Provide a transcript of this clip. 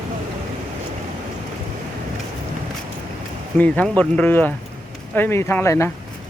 มีทั้งบนเรือ เอ้ย มีทั้งอะไรนะ